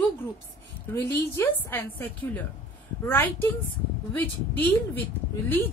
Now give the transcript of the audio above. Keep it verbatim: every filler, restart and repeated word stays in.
Two groups, religious and secular. Writings which deal with religion.